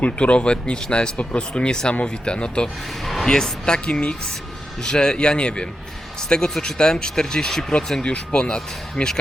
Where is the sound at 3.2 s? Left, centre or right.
Centre.